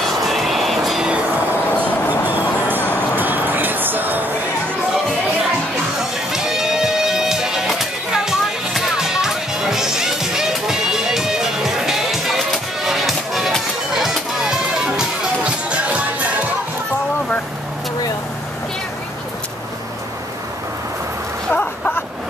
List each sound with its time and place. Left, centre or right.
0.0 s music: centre
1.8 s music: right
6.3 s music: centre
14.9 s music: right
21.5 s a sound: left